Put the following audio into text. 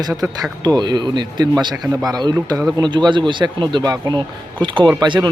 সাথে থাকতো উনি 3 মাস এখানে ভাড়া, ওই লোকটার সাথে কোনো যোগাযোগ হয়েছে এখনো বা কোনো খোঁজ খবর পাইছেন?